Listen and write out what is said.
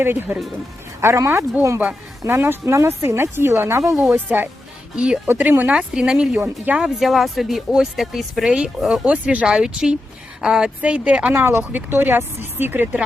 Гривень. Аромат бомба, наноси на тіло, на волосся і отримуй настрій на мільйон. Я взяла собі ось такий спрей освіжаючий. Це йде аналог Victoria's Secret.